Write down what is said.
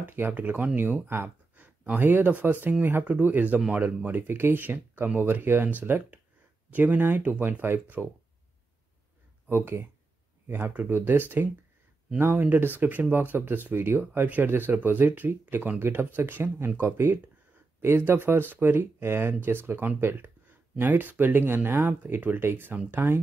You have to click on new app. Now here the first thing we have to do is the model modification. Come over here and select Gemini 2.5 Pro. Okay, you have to do this thing. Now in the description box of this video, I've shared this repository. Click on GitHub section and copy it. Paste the first query and just click on build. Now it's building an app. It will take some time.